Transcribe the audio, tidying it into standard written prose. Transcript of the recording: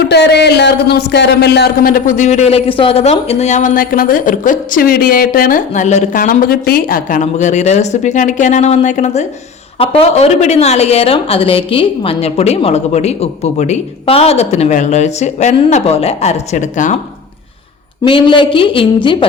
കൂട്ടുകാരെ എല്ലാവർക്കും നമസ്കാരം. എല്ലാവർക്കും എന്റെ പുതിയ വീഡിയോയിലേക്ക് സ്വാഗതം. ഇന്ന് ഞാൻ വന്നേക്കണത് ഒരു കൊച്ചു വീഡിയോ ആയിട്ടാണ്. നല്ലൊരു കണമ്പ് കിട്ടി. ആ കണമ്പ് കറിയുടെ റെസിപ്പി കാണിക്കാനാണ് വന്നേക്കണത്. അപ്പോൾ ഒരു പിടി നാളികേരം, അതിലേക്ക് മഞ്ഞൾപ്പൊടി, മുളക് പൊടി, ഉപ്പുപൊടി, പാകത്തിന് വെള്ളമൊഴിച്ച് വെണ്ണ പോലെ അരച്ചെടുക്കാം. മീനിലേക്ക് ഇഞ്ചി,